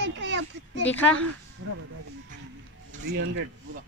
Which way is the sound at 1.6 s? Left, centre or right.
Right.